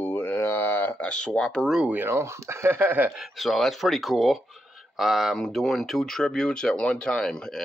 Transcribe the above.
A swaparoo, you know. So that's pretty cool. I'm doing two tributes at one time.